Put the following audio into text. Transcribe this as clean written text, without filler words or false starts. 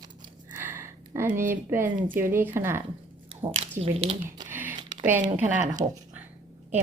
อันนี้เป็นจิวเวลรี่ขนาด 6จิวเวลรี่ เป็นขนาด 6